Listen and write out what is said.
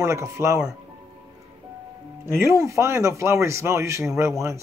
Like a flower. And you don't find a flowery smell usually in red wines.